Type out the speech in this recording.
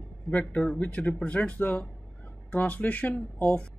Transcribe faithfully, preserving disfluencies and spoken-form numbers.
vector which represents the translation of.